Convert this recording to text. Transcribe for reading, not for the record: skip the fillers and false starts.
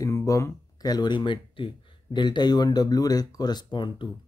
In bomb calorimetry, delta U and W correspond to.